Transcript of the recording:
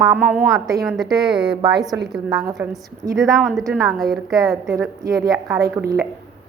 மாமாவும் அத்தையும் வந்துட்டு பாய் சொல்லிக்கிட்டு இருந்தாங்க ஃப்ரெண்ட்ஸ். இதுதான் வந்துட்டு நாங்கள் இருக்க தெரு ஏரியா காரைக்குடியில்.